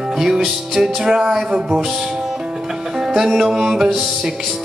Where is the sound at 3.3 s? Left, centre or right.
Centre.